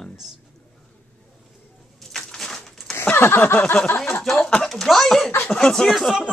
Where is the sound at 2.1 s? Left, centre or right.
Centre.